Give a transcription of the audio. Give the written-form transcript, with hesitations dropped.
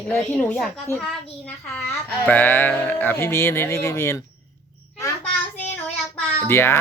เลยที่หนูอยากที่ สุขภาพดีนะครับ แปะอ่ะพี่มีนนี่พี่มีน ให้หนูเป่าสิหนูอยากเป่า เดี๋ยว